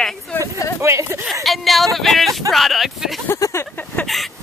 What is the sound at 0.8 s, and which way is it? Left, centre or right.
Speech, right.